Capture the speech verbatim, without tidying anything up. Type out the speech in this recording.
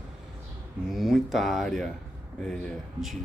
Muita área é, de